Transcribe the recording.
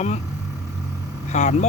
ำผ่านหม้